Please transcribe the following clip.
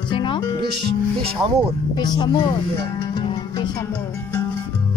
Sino? Fish Hamur. Fish Hamur. Yeah. Ayan, Fish Hamur.